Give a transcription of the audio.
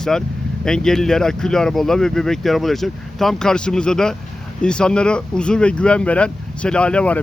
Engelliler, akülü arabalar ve bebekli arabalar için. Tam karşımızda da insanlara huzur ve güven veren şelale var.